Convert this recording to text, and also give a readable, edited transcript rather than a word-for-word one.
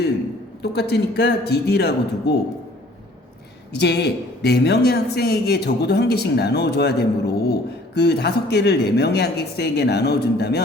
똑같으니까 DD라고 두고 이제 4명의 학생에게 적어도 한 개씩 나눠줘야 되므로 그 5개를 4명의 학생에게 나눠준다면.